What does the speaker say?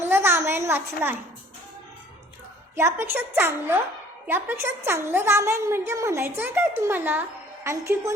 रामायण वाचलं आहे. यापेक्षा चांगलं रामायण म्हणजे म्हणायचं आहे काय तुम्हाला? आणखी कोण?